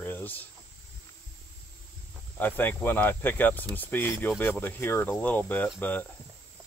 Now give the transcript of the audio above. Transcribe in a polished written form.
Is. I think when I pick up some speed, you'll be able to hear it a little bit, but